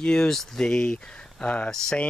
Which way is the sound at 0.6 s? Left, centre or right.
Centre.